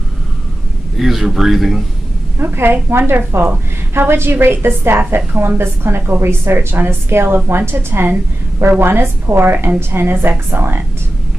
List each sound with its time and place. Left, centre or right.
0.9 s speech: centre
2.3 s a woman's voice: right